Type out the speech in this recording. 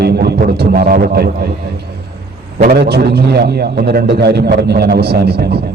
ഉൾപ്പെടുത്തുമാറാവട്ടെ. വളരെ ചുരുങ്ങിയ ഒന്ന് രണ്ട് കാര്യം പറഞ്ഞ് ഞാൻ അവസാനിപ്പിക്കും.